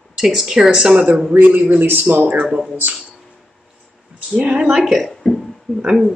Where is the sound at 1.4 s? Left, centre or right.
Right.